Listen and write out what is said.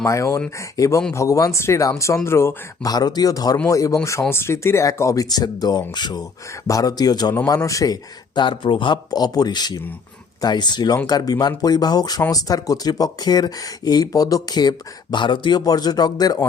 রামায়ণ এবং ভগবান শ্রী রামচন্দ্র ভারতীয় ধর্ম এবং সংস্কৃতির এক অবিচ্ছেদ্য অংশ। ভারতীয় জনমানসে তার প্রভাব অপরিসীম। তাই শ্রীলঙ্কার বিমান পরিবাহক সংস্থার কর্তৃপক্ষের এই পদক্ষেপ ভারতীয় পর্যটকদের।